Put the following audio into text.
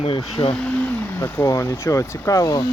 Думаю, що такого нічого цікавого.